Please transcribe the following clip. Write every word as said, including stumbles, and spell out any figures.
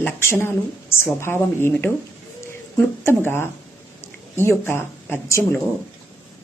లక్షణాలు, స్వభావం ఏమిటో క్లుప్తముగా ఈ యొక్క పద్యములో.